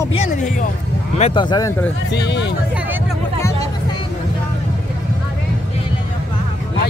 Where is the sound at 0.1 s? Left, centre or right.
Left.